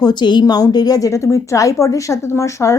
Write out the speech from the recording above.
হচ্ছে এই Mount area, যেটা তুমি ট্রাইপডের সাথে তোমার সরাসরি।